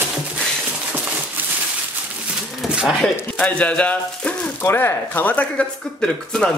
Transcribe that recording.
はい、はい、じゃあこれ、鎌田くが作ってる靴なん